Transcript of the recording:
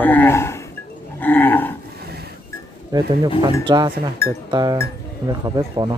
Đây tôi nhục phần ra xem nào, cái ta mình khó biết bỏ nó.